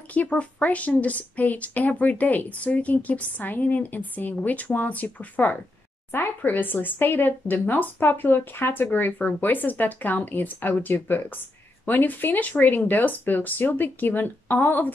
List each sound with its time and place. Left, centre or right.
0.1 s speech: left